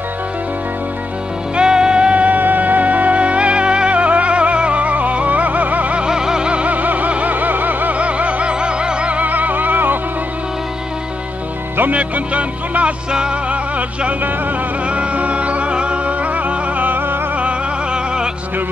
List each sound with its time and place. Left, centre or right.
1.6 s music: centre
2.2 s music: right
6.0 s music: centre
9.1 s music: right
11.9 s music: right
16.1 s music: right
17.4 s music: right